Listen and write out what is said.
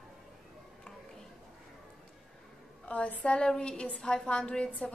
Okay. Salary is 500.